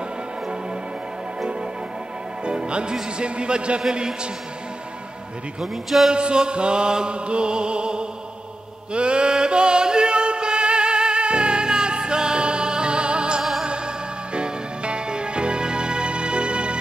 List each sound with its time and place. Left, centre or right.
1.4 s music: centre
2.4 s a man's voice: right
3.9 s mantra: right
5.6 s a man's voice: centre
6.1 s mantra: right
8.9 s music: right
13.4 s music: centre
13.7 s music: right